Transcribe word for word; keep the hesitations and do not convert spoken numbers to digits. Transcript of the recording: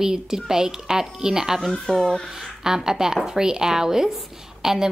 We did bake at in the oven for um, about three hours, and then.